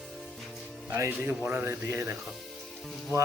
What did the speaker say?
আর এইদিকে বড় এদিকে দেখো।